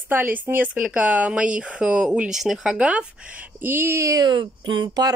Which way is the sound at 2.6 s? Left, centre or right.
Centre.